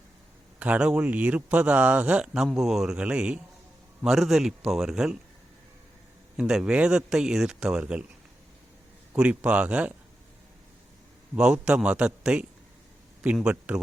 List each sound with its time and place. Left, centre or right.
0.6 s speech: centre
6.4 s speech: centre
9.1 s speech: centre
11.3 s speech: centre